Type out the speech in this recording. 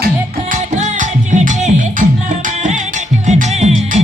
ஏத்த குறைச்சி வச்சு செந்தாமரை நட்டு வச்சேன்.